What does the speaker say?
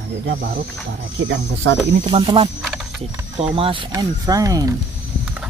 Selanjutnya baru kita rakit yang besar ini teman-teman, si Thomas and Friend.